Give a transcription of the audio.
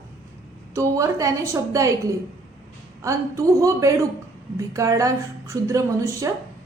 तोवर त्याने शब्द ऐकले, अन तू हो बेडूक, भिकारडा क्षुद्र मनुष्य.